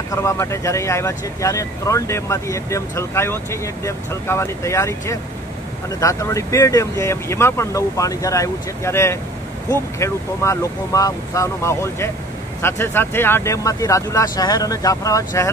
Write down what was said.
કરવા માટે જ્યારે અહીંયા આવ્યા છે ત્યારે 3 ડેમમાંથી એક ડેમ છલકાયો છે, એક ડેમ છલકાવાની તૈયારી છે અને ધાતરવડી 2 ડેમ છે એમાં પણ નવું પાણી જ્યારે આવ્યું છે ત્યારે ખૂબ ખેડૂતોમાં, લોકોમાં ઉત્સાહનો માહોલ છે. સાથે સાથે આ ડેમમાંથી રાજુલા શહેર અને જાફરાબાદ શહેર.